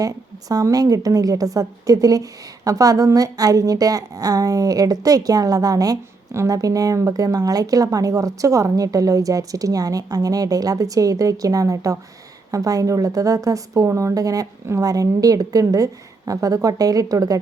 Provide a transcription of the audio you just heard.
സമയം കിട്ടണില്ല കേട്ടോ സത്യത്തിൽ. അപ്പോൾ അതൊന്ന് അരിഞ്ഞിട്ട് എടുത്ത് വയ്ക്കാനുള്ളതാണ്. എന്നാൽ പിന്നെ നമുക്ക് നാളേക്കുള്ള പണി കുറച്ച് കുറഞ്ഞിട്ടല്ലോ വിചാരിച്ചിട്ട് ഞാൻ അങ്ങനെ ഇടയിൽ അത് ചെയ്ത് വെക്കണതാണ് കേട്ടോ. അപ്പോൾ അതിന്റെ ഉള്ളത്തതൊക്കെ സ്പൂൺ കൊണ്ട് ഇങ്ങനെ വരണ്ടി എടുക്കുന്നുണ്ട്. അപ്പോൾ അത് കൊട്ടയിലിട്ട് കൊടുക്കുക.